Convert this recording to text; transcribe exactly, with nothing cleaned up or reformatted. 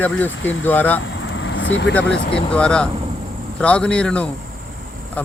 W scheme ద్వారా, CPW scheme ద్వారా త్రాగునీరును.